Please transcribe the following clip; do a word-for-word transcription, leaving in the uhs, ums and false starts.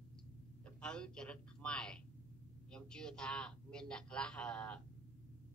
សៀវភៅចរិតខ្មែរខ្ញុំជឿថាមានអ្នកខ្លះ។